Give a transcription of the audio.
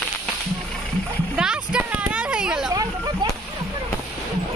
গাছটা লাল হয়ে গেল।